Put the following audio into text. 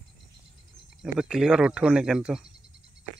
ଏବେ କ୍ଲିଅର ଉଠୁନି କିନ୍ତୁ।